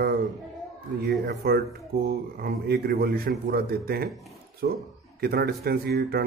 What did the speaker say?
ये एफर्ट को हम एक रिवॉल्यूशन पूरा देते हैं। सो कितना डिस्टेंस ये टर्न।